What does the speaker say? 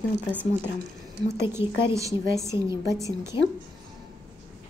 Просмотра. Вот такие коричневые осенние ботинки.